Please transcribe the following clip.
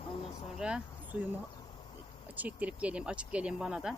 Ondan sonra suyumu çektirip geleyim, açıp geleyim vanadan.